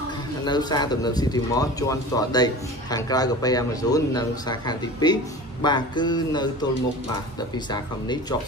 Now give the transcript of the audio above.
នៅផ្សារទំនើប City Mall ជាន់ផ្ទាល់ដីខាងក្រៅកាហ្វេ Amazon និងសាខាទី2បាទគឺនៅទល់មុខបាទ The Pizza Company ជាប់។